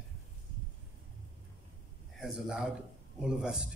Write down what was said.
Has allowed all of us.